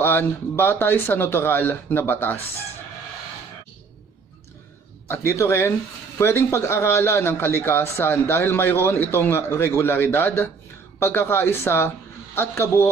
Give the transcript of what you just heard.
Batay sa natural na batas. At dito rin, pwedeng pag-aralan ang kalikasan dahil mayroon itong regularidad, pagkakaisa, at kabuuan.